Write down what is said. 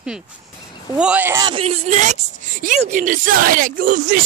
What happens next? You can decide at Goldfish.